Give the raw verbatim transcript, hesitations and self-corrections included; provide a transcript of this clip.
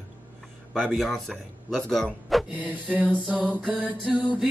by Beyonce. Let's go. It feels so good to be.